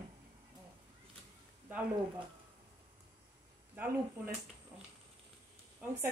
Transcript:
Ó, da Loba. Da Lupo, né? Ó. Como que isso